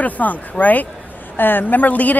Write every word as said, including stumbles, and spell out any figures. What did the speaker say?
Who'da thunk, right? Um, remember Lita?